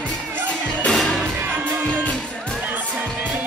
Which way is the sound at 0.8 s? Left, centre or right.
Centre.